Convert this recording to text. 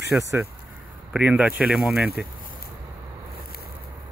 Să prind acele momente.